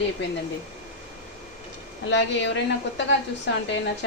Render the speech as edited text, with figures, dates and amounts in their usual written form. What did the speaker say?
అయిపోయిందండి. అలాగే ఎవరైనా కొత్తగా చూస్తా ఉంటే నా